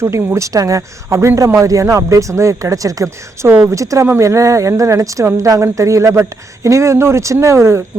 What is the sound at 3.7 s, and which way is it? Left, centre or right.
A man's voice, right.